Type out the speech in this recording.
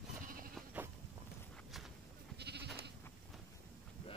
(no speech)